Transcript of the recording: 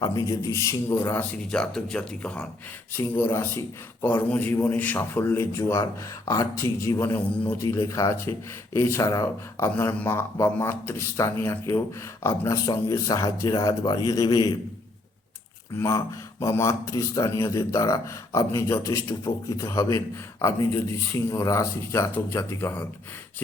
আপনি যদি সিংহ রাশির জাতক জাতিকা হন, সিংহ রাশি কর্মজীবনে সাফল্যের জোয়ার, আর্থিক জীবনে উন্নতি লেখা আছে। এছাড়াও আপনার মা বা মাতৃস্থানীয় কেউ আপনার সঙ্গে সাহায্যের হাত বাড়িয়ে দেবে। মা বা মাতৃস্থানীয়দের দ্বারা আপনি যথেষ্ট উপকৃত হবেন আপনি যদি সিংহ রাশির জাতক জাতিকা হন।